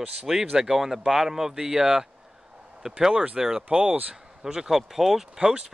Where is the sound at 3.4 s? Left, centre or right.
Centre.